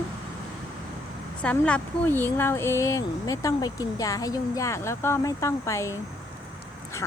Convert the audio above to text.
สำหรับผู้หญิงเราเองไม่ต้องไปกินยาให้ยุ่งยาก แล้วก็ไม่ต้องไป ห